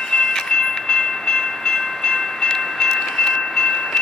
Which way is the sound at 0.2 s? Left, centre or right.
Centre.